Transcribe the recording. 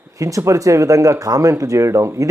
కించపరిచే విధంగా కామెంట్లు చేయడం, ఇది.